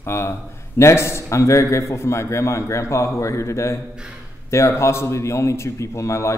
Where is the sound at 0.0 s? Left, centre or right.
Left.